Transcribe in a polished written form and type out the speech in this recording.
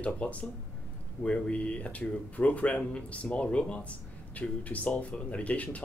Protzel, where we had to program small robots to solve a navigation